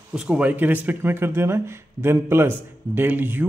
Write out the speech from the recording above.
उसको y के respect में कर देना है, then plus del u।